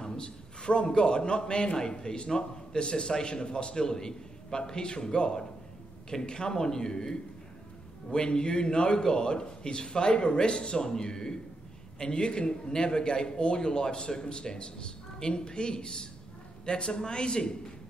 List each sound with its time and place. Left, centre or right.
0.0 s a man's voice: centre